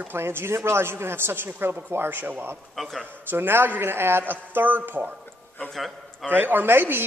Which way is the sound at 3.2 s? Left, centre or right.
Right.